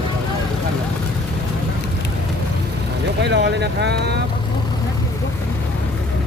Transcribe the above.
ทุกท่านนะ ยกไว้รอเลยนะครับ